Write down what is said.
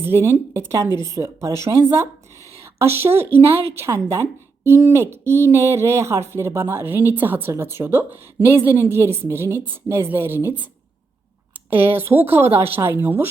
Nezlenin etken virüsü parainfluenza. Aşağı inerkenden inmek, I, N, R harfleri bana riniti hatırlatıyordu. Nezlenin diğer ismi rinit, nezle rinit. Soğuk havada aşağı iniyormuş.